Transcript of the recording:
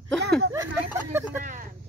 Yeah, but when I